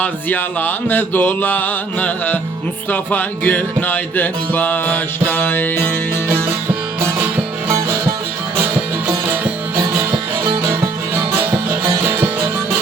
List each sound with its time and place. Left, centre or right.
0.0 s mantra: left
2.9 s music: left
12.0 s music: right